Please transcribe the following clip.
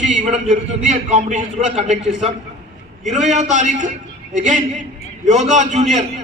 ఇవ్వడం జరుగుతుంది. And competitions కూడా కండక్ట్ చేస్తాం. 20వ తారీఖు అగైన్ యోగా జూనియర్.